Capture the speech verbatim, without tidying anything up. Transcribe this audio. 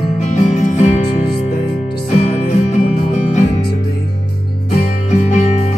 To futures they decided were not meant to be.